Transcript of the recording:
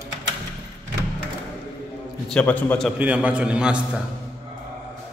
Hichi hapa chumba cha pili ambacho ni master.